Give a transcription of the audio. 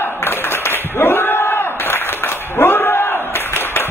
Ура! Ура!